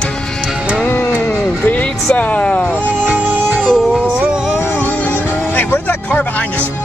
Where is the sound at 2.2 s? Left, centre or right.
Left.